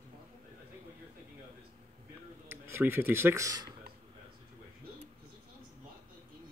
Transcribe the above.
356.